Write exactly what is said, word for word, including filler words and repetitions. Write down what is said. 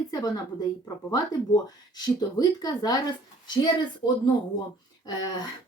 Вона буде її пропивати, бо щитовидка зараз через одного. Е,